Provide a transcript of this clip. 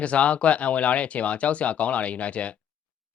ကစားကွက်အံဝင်လာတဲ့အချိန်မှာကြောက်စရာကောင်းလာတဲ့ United။